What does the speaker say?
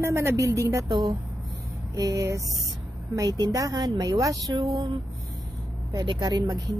Naman na building na to is may tindahan, may washroom, pwede ka rin maghintay.